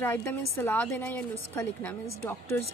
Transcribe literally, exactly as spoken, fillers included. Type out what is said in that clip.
दा मीन्स सलाह देना या नुस्खा लिखना, मीन्स डॉक्टर्स।